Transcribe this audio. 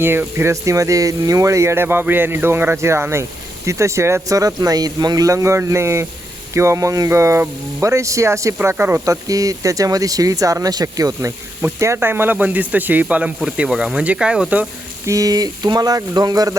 हे फिरस्तीमध्ये निव्वळ येड्या बाबळी आणि डोंगराचे रान आहे, तिथं शेळ्या चरत नाहीत. मग लंगडणे किंवा मग बरेचसे असे प्रकार होतात की त्याच्यामध्ये शेळी चारणं शक्य होत नाही. मग त्या टायमाला बंदिस्त शेळीपालन पुरते बघा. म्हणजे काय होतं की तुम्हाला डोंगर.